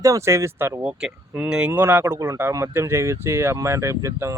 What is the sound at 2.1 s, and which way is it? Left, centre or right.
Speech, right.